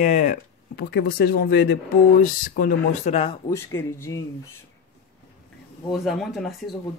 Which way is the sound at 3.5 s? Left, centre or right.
Centre.